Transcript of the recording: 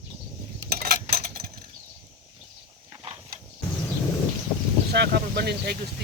શાક આપણું બનીને થઈ ગયું છે.